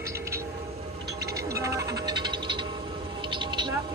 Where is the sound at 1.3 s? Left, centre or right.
Centre.